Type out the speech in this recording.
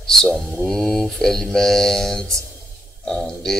Some roof elements and.